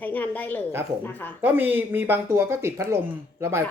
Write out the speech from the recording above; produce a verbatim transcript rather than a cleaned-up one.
ช้งานได้เลย ครับผม นะคะ ก็มีมีบางตัวก็ติดพัดลมระบาย